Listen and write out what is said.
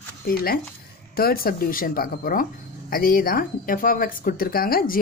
இப்போ இதில் third subdivision பார்க்க போகிறோம். அதே தான் F of X கொடுத்துருக்காங்க, ஜி.